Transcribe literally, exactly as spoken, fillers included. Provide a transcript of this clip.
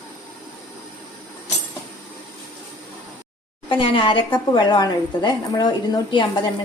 അപ്പം ഞാൻ അരക്കപ്പ് വെള്ളമാണ് എടുത്തത്. നമ്മൾ ഇരുന്നൂറ്റി അമ്പത് എം.